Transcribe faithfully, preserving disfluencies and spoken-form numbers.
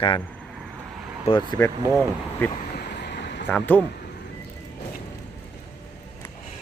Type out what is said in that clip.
การ เปิด สิบเอ็ด โมง ปิด สามทุ่ม